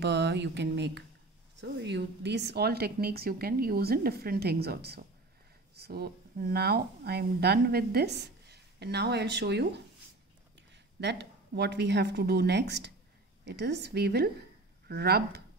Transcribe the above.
You can make. So these all techniques you can use in different things also. So now I'm done with this, and now I'll show you that what we have to do next. It is we will rub.